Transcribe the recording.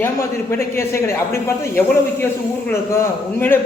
ஏமாத்திட்டு போயிட்டா கேஸே கிடையாது. அப்படி பார்த்தா எவ்வளவு கேஸ் ஊருக்குள்ள இருக்கும் உண்மையிலே.